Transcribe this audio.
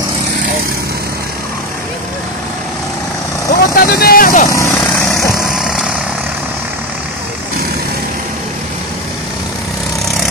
Oh, tas de merde!